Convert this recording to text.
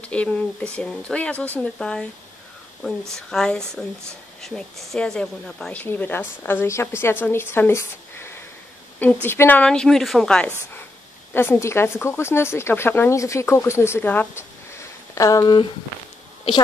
Eben ein bisschen Sojasauce mit bei und Reis und schmeckt sehr, sehr wunderbar. Ich liebe das. Also ich habe bis jetzt noch nichts vermisst. Und ich bin auch noch nicht müde vom Reis. Das sind die ganzen Kokosnüsse. Ich glaube, ich habe noch nie so viel Kokosnüsse gehabt. Ich